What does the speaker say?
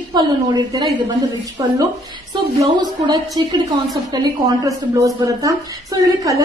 ಪಲ್ಲು ನೋಡಿರ್ತೀರಾ, ಇದು ಬಂದು ರಿಚ್ ಪಲ್ಲು. ಸೊ ಬ್ಲೌಸ್ ಕೂಡ ಚೆಕ್ಡ್ ಕಾನ್ಸೆಪ್ಟ್ ಅಲ್ಲಿ ಕಾಂಟ್ರಾಸ್ಟ್ ಬ್ಲೌಸ್ ಬರುತ್ತಾ. ಸೊ ಇಲ್ಲಿ ಕಲರ್.